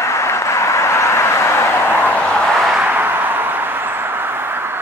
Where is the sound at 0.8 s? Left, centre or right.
Left.